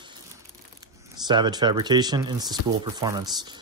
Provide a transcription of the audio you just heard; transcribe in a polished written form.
Savage Fabrication, InstaSpool Performance.